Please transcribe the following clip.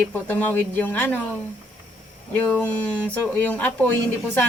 Po tumawid yung ano, yung apoy, hindi po sana.